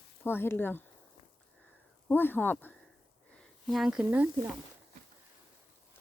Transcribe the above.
พ้อเห็ดเหลือง โอ้ย หอบ ย่างขึ้นเนินพี่น้อง